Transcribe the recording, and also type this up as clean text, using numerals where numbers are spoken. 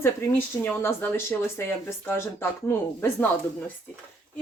Це приміщення у нас залишилося, як би скажемо так, ну, без надобності. І